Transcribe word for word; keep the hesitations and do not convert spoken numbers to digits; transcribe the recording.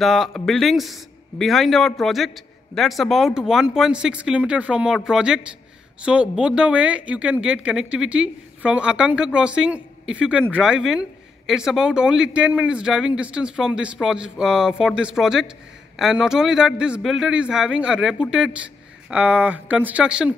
The buildings behind our project, that's about one point six kilometer from our project. So both the way you can get connectivity from Akankha Crossing. If you can drive in, it's about only ten minutes driving distance from this project, uh, for this project. And not only that, this builder is having a reputed uh, construction.